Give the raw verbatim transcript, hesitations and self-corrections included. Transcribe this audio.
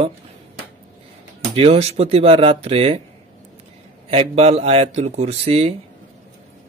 বৃহস্পতিবার রাত্রে একবার আয়াতুল কুরসি।